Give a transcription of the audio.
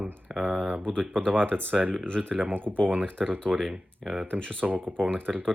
Будуть подавати це жителям окупованих територій, тимчасово окупованих територій.